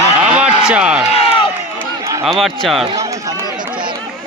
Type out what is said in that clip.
আবার চার, আবার চার।